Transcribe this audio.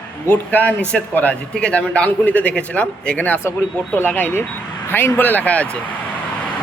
গুটকা নিষেধ করা আছে, ঠিক আছে। আমি ডানকুনিতে দেখেছিলাম, এখানে আশা করি বোর্ডটা লাগাইনি, ফাইন বলে লেখা আছে।